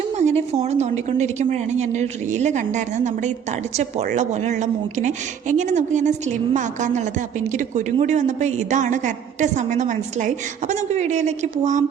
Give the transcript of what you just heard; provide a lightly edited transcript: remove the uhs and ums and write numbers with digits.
അങ്ങനെ ഫോൺ തോണ്ടിക്കൊണ്ടിരിക്കുമ്പോഴാണ് ഞാനൊരു റീല് കണ്ടായിരുന്നത്, നമ്മുടെ ഈ തടിച്ച പൊള്ള പോലെയുള്ള മൂക്കിനെ എങ്ങനെ നമുക്കിങ്ങനെ സ്ലിം ആക്കാമെന്നുള്ളത്. അപ്പോൾ എനിക്കൊരു കുരും കൂടി വന്നപ്പോൾ ഇതാണ് കറക്റ്റ് സമയം എന്ന് മനസ്സിലായി. അപ്പോൾ നമുക്ക് വീഡിയോയിലേക്ക് പോവാം.